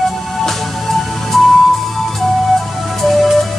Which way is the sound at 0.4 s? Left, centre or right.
Centre.